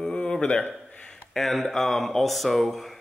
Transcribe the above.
Over there. And also